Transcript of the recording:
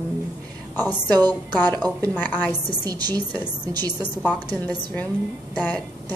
Also, God opened my eyes to see Jesus, and Jesus walked in this room that